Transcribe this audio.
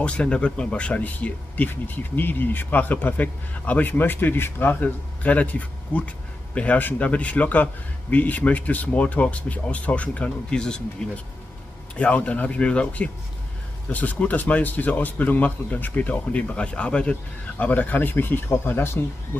Ausländer wird man wahrscheinlich hier definitiv nie die Sprache perfekt, aber ich möchte die Sprache relativ gut beherrschen, damit ich locker, wie ich möchte, Smalltalks mich austauschen kann und dieses und jenes. Ja, und dann habe ich mir gesagt, okay, das ist gut, dass man jetzt diese Ausbildung macht und dann später auch in dem Bereich arbeitet, aber da kann ich mich nicht drauf verlassen, muss.